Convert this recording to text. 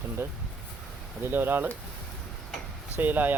ഉണ്ട്. അതിലൊരാൾ സെയിലായ.